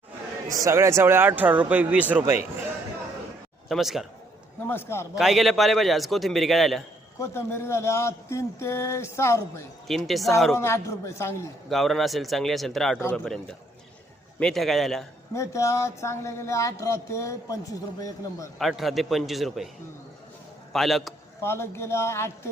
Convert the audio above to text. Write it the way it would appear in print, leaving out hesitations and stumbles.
सगळ्या चवळ्या 18 रुपये, 20 रुपये. नमस्कार. नमस्कार. काय गेल्या पालेभाजी आज? कोथिंबीर काय झाल्या? कोथंबीर झाल्या 3 ते 6 रुपये. 3 ते 6 रुपये. गावरान 8 रुपये चांगली. गावरान असेल, चांगली असेल तर 8 रुपयापर्यंत. मेथ्या काय झाल्या? मेथ्या चांगल्या गेल्या 18 ते 25 रुपये, एक नंबर. 18 ते 25 रुपये. पालक? पालक गेल्या 8 ते